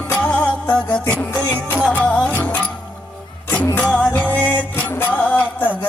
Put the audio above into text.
തക തിന്തൈത്താ തിന്താരേ തിന്താ തക.